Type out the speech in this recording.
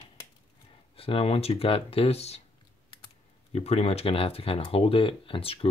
So now once you got this, you're pretty much going to have to kind of hold it and screw